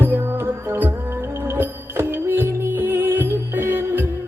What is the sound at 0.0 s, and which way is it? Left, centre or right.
Music, right.